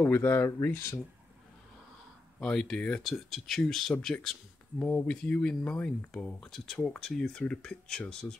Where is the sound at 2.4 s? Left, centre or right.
Centre.